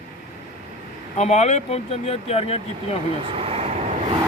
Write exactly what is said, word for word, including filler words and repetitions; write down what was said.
انبالے پہنچن دیاں تیاریاں کیتیاں ہوئیاں سی۔